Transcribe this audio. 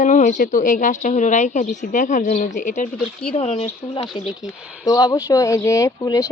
হয়েছে। তো এই গাছটা হলো রাইখা দিছি দেখার জন্য যে এটার ভিতর কি ধরনের ফুল আসে দেখি। তো অবশ্য এই যে ফুল এসে।